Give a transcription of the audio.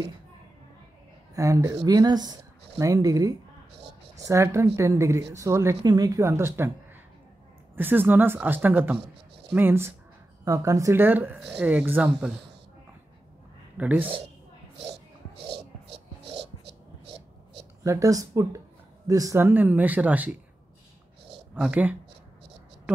And Venus 9 degree, Saturn 10 degree. So let me make you understand. This is known as Ashtangatam. Means, consider an example. That is, let us put this sun in Mesha Rashi. Okay.